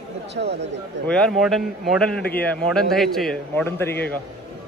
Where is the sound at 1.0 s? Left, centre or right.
Centre.